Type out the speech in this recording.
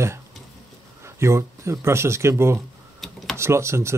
Your brushless gimbal slots into